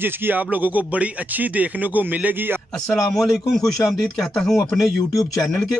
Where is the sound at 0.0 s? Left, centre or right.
Right.